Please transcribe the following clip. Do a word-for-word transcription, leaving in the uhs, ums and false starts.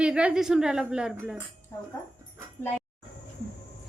वेगळाच दिसून राहिला, ब्लर ब्लर. हो का?